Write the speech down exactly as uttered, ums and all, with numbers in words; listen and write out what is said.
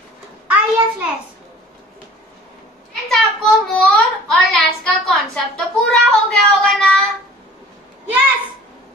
I F less. Friends, आपको मोर और less का कॉन्सेप्ट तो पूरा हो गया होगा ना? यस।